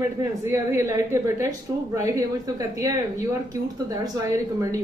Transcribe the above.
Minute में हंसी आ रही है लाइट के बेटा, it's to bright है। मुझे तो कहती है you are cute, तो that's why I recommend you.